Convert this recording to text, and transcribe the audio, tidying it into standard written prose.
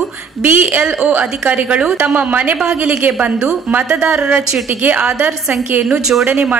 BLO ಅಧಿಕಾರಿಗಳು ತಮ್ಮ ಮನೆ ಬಾಗಿಲಿಗೆ ಬಂದು ಮತದಾರರ ಚೀಟಿಗೆ ಆಧಾರ್ ಸಂಖ್ಯೆಯನ್ನು ಜೋಡಣೆ.